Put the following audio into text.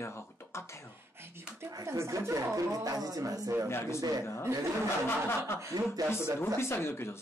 대학하고 똑같아요. 에이, 미국 대학보다는 싸죠. 그렇게 따지지 마세요. 네, 알겠습니다. 근데 왜 그러냐면 미국 대학보다 너무 비싸게 느껴져서.